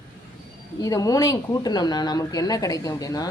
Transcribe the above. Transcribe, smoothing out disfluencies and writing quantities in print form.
இதை மூணையும் கூட்டினோம்னா நமக்கு என்ன கிடைக்கும் அப்படின்னா,